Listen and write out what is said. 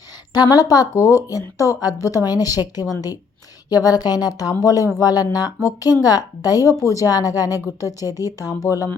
తమలపాకు ఎంతో అద్భుతమైన శక్తి ఉంది. ఎవరికైనా తాంబూలం ఇవ్వాలన్నా ముఖ్యంగా దైవ పూజ అనగానే గుర్తొచ్చేది తాంబూలం.